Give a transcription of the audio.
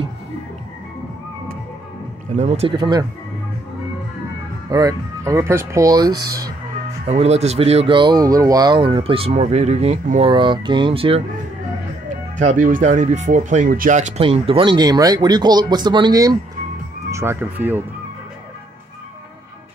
And then we'll take it from there. All right, I'm gonna press pause. I'm gonna let this video go a little while. I'm gonna play some more games here. Tabby was down here before playing with Jax, playing the running game, right? What do you call it? What's the running game? Track and field.